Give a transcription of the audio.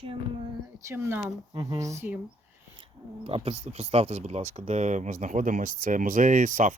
Чим нам всім. А представтесь, будь ласка, де ми знаходимося? Це музей Савка.